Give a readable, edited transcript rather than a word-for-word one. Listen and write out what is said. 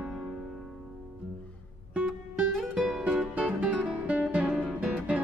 (no speech)